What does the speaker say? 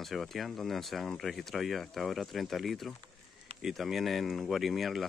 Sebastián, donde se han registrado ya hasta ahora 30 litros, y también en Guarimiar, la